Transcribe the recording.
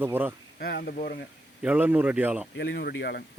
போகிறா? அந்த போருங்க. 700 அடி ஆழம். 700 அடி ஆழம்.